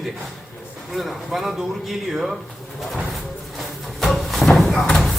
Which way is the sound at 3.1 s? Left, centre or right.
Centre.